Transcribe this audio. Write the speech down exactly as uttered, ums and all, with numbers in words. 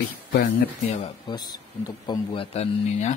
Banget ya Pak Bos untuk pembuatannya.